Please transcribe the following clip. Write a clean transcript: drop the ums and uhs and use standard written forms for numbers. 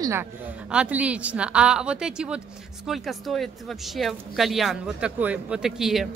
Отлично. А вот эти вот, сколько стоит вообще кальян? Вот такой, вот такие.